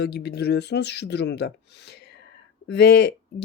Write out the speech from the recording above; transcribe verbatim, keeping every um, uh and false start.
gibi duruyorsunuz şu durumda. Ve.